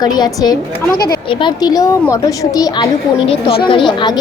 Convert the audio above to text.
আছে। আমাকে এবার দিল মটরশুঁটি আলু পনিরের তরকারি। আগে।